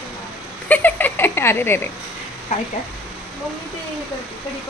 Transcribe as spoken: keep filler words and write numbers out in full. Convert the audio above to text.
अरे रे रे, काय काय? मम्मी ते हे करते कढी.